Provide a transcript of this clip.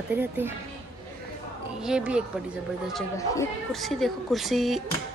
आते रहते हैं। ये भी एक बड़ी ज़बरदस्त जगह। ये कुर्सी देखो, कुर्सी।